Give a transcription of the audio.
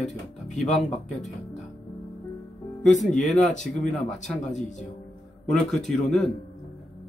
되었다. 비방받게 되었다. 그것은 예나 지금이나 마찬가지이지요. 오늘 그 뒤로는